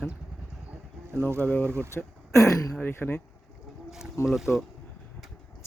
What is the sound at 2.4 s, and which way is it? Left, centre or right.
Speech, left.